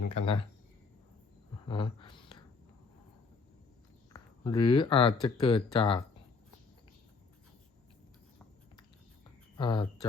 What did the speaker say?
อนกันนะ หรืออาจจะเกิดจาก อาจจะ